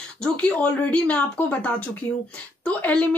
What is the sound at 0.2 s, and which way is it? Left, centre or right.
A woman's voice, centre.